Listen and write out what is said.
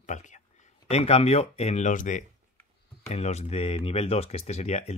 Palkia. En cambio, en los de nivel 2, que este sería el